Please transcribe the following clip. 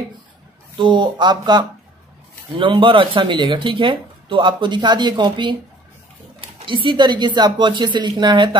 तो आपका नंबर अच्छा मिलेगा, ठीक है। तो आपको दिखा दिए कॉपी, इसी तरीके से आपको अच्छे से लिखना है।